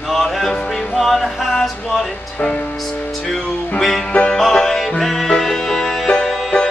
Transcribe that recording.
Not everyone has what it takes to win my.